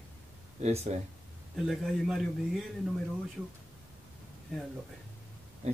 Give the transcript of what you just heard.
Eso es. De la calle Mario Miguel, número 8, General López.